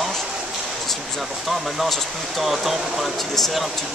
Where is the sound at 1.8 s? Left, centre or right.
Centre.